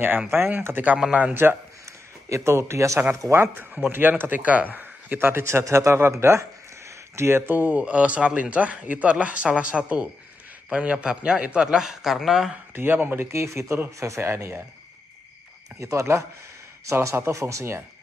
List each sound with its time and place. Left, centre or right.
0.3 s speech: right
0.9 s a man's voice: centre
1.3 s speech: right
1.9 s a sound: right
3.2 s speech: right
3.9 s speech: right
5.4 s a man's voice: right; by 12.5 s centre
12.7 s speech: right
13.3 s speech: right
14.3 s speech: right
15.8 s speech: right